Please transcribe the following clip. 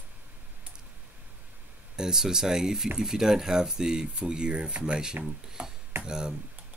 And it's sort of saying if you don't have the full year information,